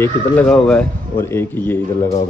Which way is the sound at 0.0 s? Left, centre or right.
Centre.